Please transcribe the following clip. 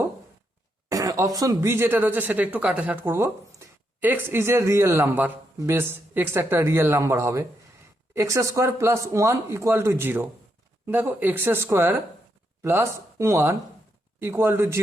Option B যেটা রয়েছে সেটা একটু কাটাছাট করবো। X is a real number, বেশ, এক্স একটা রিয়েল নাম্বার হবে। X square plus one equal to zero. দেখো, x square plus one equal to zero.